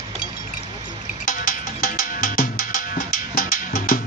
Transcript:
(no speech)